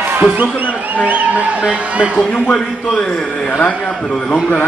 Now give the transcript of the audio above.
Pues creo que me comí un huevito de araña, pero del hombre araña.